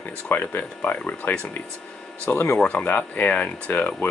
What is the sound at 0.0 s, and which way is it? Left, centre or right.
Speech, left.